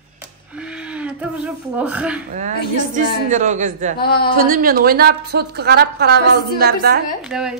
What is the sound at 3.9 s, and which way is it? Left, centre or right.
Speech, left.